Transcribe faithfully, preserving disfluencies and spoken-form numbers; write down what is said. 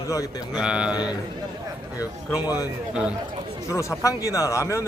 좋아하기 때문에 아. 이제 그런 거는 응. 주로 자판기나 라면.